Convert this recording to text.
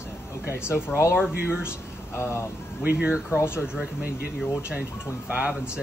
Okay, so for all our viewers, we here at Crossroads recommend getting your oil change between 5 and 7.